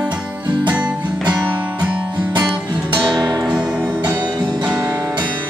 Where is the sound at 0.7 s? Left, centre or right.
Centre.